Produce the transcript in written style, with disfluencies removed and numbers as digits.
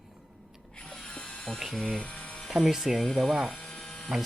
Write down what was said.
โอเค ถ้ามีเสียงนี้แปลว่ามัน